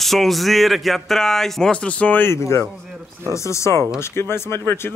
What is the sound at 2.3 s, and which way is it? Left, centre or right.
Speech, left.